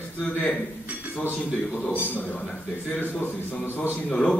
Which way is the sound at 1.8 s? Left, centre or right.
Left.